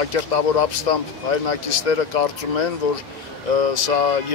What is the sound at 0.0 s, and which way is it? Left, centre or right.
Speech, left.